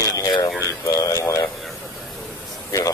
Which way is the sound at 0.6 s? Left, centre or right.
Left.